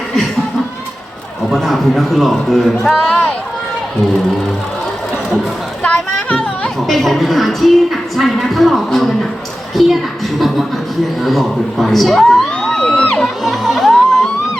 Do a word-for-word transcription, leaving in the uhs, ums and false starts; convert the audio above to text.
อ๋อปัญหาพิมพ์นั่นคือหล่อเกิน ใช่ โอ้โห จ่ายมาห้าร้อย เป็นปัญหาที่หนักใจนะถ้าหล่อเกินอ่ะเครียดอ่ะ คือบางวันก็เครียดนะหล่อเกินไป ใช่ไหม